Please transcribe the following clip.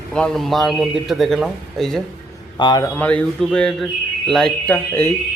আমার মার মন্দিরটা দেখে নাও, এই যে। আর আমার ইউটিউবের লাইটটা এই।